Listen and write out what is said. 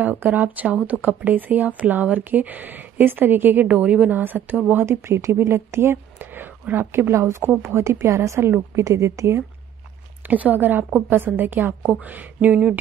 अगर आप चाहो तो कपड़े से या फ्लावर के इस तरीके की डोरी बना सकते हो और बहुत ही प्रीटी भी लगती है और आपके ब्लाउज़ को बहुत ही प्यारा सा लुक भी दे देती है। सो अगर आपको पसंद है कि आपको न्यू न्यू।